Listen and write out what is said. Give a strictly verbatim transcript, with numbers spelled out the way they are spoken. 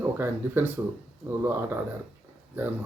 ఒక ఆయన డిఫెన్స్లో ఆట ఆడారు జగన్మోహన్.